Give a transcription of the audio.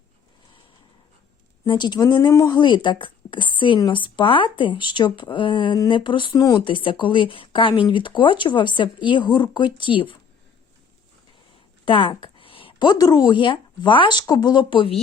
Значить, вони не могли так сильно спати, щоб не проснутися, коли камінь відкочувався і гуркотів. Так. По-друге, важко було повірити.